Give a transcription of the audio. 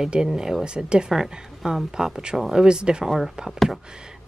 I didn't. It was a different Paw Patrol. It was a different order of Paw Patrol.